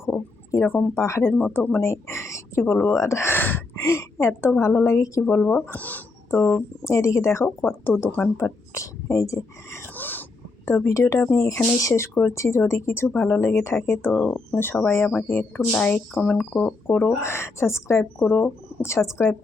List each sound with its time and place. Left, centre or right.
0.0 s a sound: left
0.9 s speech: left
3.8 s speech: left
5.4 s speech: centre
6.8 s speech: left
7.4 s speech: left
8.4 s speech: left
9.9 s a sound: left
10.7 s speech: left
14.1 s speech: left
15.7 s speech: left
17.1 s speech: left
18.2 s speech: left